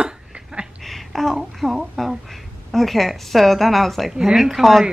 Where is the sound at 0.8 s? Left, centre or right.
Centre.